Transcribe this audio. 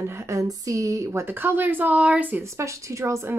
And see what the colors are, see the specialty drills in